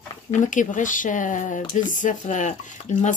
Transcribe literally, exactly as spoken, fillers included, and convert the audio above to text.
اللي ما كيبغيش بزاف الماء.